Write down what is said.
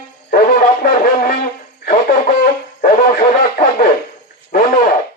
এবং আপনার ফ্যামিলি সতর্ক এবং সজাগ থাকবেন। ধন্যবাদ।